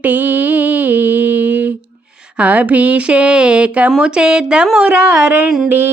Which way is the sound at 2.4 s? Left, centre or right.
Right.